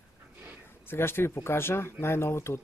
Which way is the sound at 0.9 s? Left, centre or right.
Left.